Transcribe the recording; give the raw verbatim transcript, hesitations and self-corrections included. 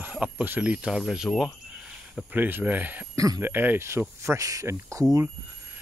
Upper Seletar Reservoir, a place where the air is so fresh and cool.